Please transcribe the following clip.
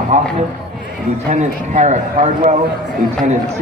Hoffman, Lieutenant Kara Cardwell, Lieutenant